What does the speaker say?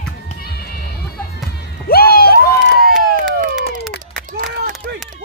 Woo! 4 on 3.